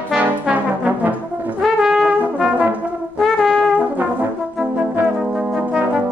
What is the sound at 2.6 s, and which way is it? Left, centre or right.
Brass instrument, right.